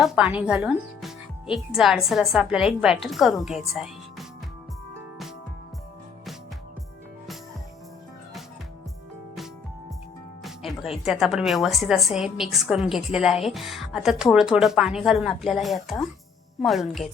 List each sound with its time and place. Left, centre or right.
0.0 s speech: centre
10.4 s speech: centre